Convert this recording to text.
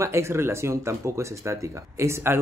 Una ex relación tampoco es estática, es algo